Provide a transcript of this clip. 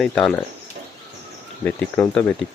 নেই তা নয়, ব্যতিক্রম তো ব্যতিক্রম।